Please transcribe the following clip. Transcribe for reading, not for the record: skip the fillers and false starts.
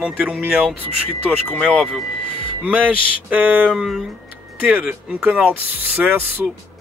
Não ter 1 milhão de subscritores, como é óbvio. Mas ter um canal de sucesso.